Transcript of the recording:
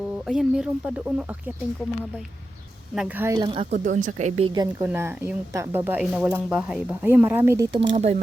Ayan, meron pa doon. Oh, akyatin ko, mga bay. Nag-hi lang ako doon sa kaibigan ko na yung babae na walang bahay ba. Ayan, marami dito, mga bay.